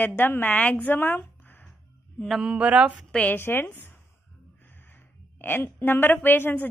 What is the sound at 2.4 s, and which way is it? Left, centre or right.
Speech, right.